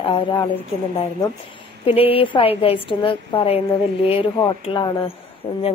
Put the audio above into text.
ഒരാളിരിക്കുന്നുണ്ടായിരുന്നു. പിന്നെ ഈ ഫ്രൈ ഗൈസ്റ്റ് എന്ന് പറയുന്ന വലിയൊരു ഹോട്ടലാണ്.